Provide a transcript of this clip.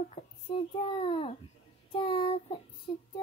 Dog.